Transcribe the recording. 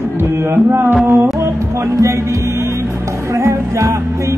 เมื่อเราพบคนใจดี แล้วจะไม่